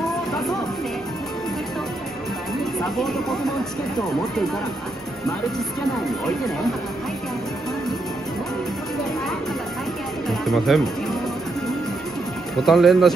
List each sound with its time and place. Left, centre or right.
2.8 s speech: centre
6.0 s speech: centre
10.4 s speech: centre
12.5 s speech: centre